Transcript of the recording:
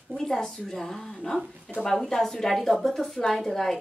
ဝံသးစူၤတၢ်, နကဘၣ်ဝံသးစူၤတၢ်ဒ်သိး butterfly တဂၤ